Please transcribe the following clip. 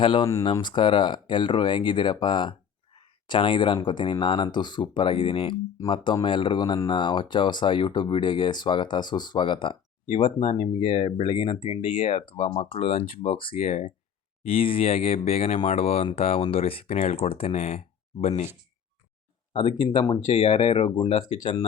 Hello, ನಮಸ್ಕಾರ. ಎಲ್ಲರೂ ಹೇಗಿದ್ದೀರಪ್ಪ? ಚೆನ್ನಾಗಿದ್ದೀರಾ ಅನ್ಕೋತೀನಿ. ನಾನಂತೂ ಸೂಪರ್ ಆಗಿದ್ದೀನಿ. ಮತ್ತೊಮ್ಮೆ ಎಲ್ರಿಗೂ ನನ್ನ ಹೊಸ ಹೊಸ ಯೂಟ್ಯೂಬ್ ವಿಡಿಯೋಗೆ ಸ್ವಾಗತ, ಸುಸ್ವಾಗತ. ಇವತ್ತು ನಾನು ನಿಮಗೆ ಬೆಳಗಿನ ತಿಂಡಿಗೆ ಅಥವಾ ಮಕ್ಕಳು ಲಂಚ್ ಬಾಕ್ಸ್ಗೆ ಈಸಿಯಾಗಿ ಬೇಗನೆ ಮಾಡುವಂಥ ಒಂದು ರೆಸಿಪಿನ ಹೇಳ್ಕೊಡ್ತೇನೆ, ಬನ್ನಿ. ಅದಕ್ಕಿಂತ ಮುಂಚೆ ಯಾರ್ಯಾರು ಗುಂಡಾಸ್ ಕಿಚನ್ನ